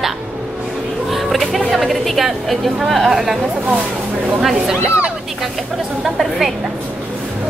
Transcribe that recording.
Porque es que las que me critican, yo estaba hablando eso con Alison, las que me critican es porque son tan perfectas.